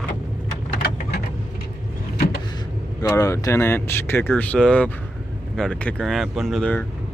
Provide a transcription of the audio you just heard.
Got a 10-inch kicker sub. Got a kicker amp under there.